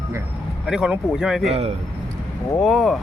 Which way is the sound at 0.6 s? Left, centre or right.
Centre.